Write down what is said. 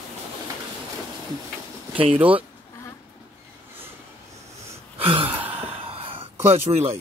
Can you do it? Uh-huh. Clutch relay.